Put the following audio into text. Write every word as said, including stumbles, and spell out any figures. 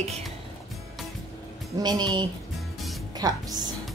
Mini cups.